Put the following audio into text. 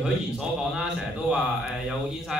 許賢所講啦，成日都話有 inside。